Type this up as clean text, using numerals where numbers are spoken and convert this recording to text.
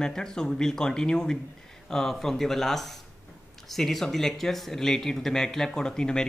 Method. So we will continue with from the last series of the lectures related to the MATLAB code of the numerical.